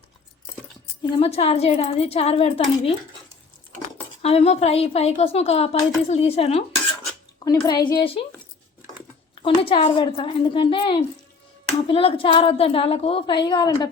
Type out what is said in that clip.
ఇదేమో చారు చేయడం, అది చారు పెడతాను. ఇవి అవేమో ఫ్రై కోసం ఒక 10 పీసులు తీసాను. కొన్ని ఫ్రై చేసి కొన్ని చారు పెడతా. ఎందుకంటే మా పిల్లలకు చారు వద్దంట, వాళ్ళకు ఫ్రై కావాలంట.